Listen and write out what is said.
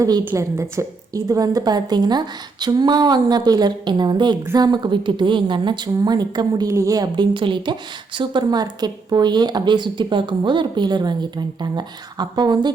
வீட்டில் இருந்துச்சு. இது வந்து பார்த்திங்கன்னா சும்மா வாங்கின பீலர். என்னை வந்து எக்ஸாமுக்கு விட்டுட்டு எங்கள் அண்ணன் சும்மா நிற்க முடியலையே அப்படின்னு சொல்லிட்டு சூப்பர் மார்க்கெட் போய் அப்படியே சுற்றி பார்க்கும்போது ஒரு பீலர் வாங்கிட்டு வந்துட்டாங்க. அப்போ வந்து.